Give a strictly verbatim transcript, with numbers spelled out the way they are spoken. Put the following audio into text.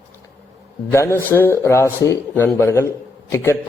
தனுசு ராசி நண்பர்கள் டிக்கெட்.